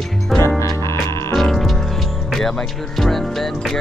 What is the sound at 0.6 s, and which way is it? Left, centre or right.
Music, left.